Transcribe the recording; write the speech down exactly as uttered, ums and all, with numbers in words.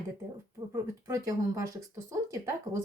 Протягом ваших стосунків, так,